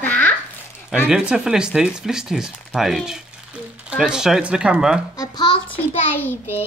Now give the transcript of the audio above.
And give it to Felicity. It's Felicity's page. Let's show it to the camera. A party baby.